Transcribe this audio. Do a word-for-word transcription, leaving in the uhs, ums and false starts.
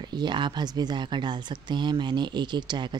ये आप हस्बे ज़ायका डाल सकते हैं। मैंने एक एक चाय का।